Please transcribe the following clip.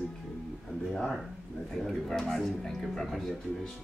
And they are. Thank you very much. Thank you very much. Congratulations.